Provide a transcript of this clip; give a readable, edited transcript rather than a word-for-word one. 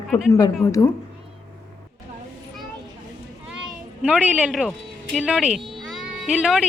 ಮಾಡ್ಕೊಂಡು ಬರ್ಬೋದು. ನೋಡಿ ಇಲ್ಲೆಲ್ಲರೂ, ಇಲ್ಲಿ ನೋಡಿ, ಇಲ್ಲಿ ನೋಡಿ.